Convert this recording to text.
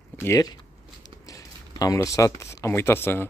Ieri am uitat să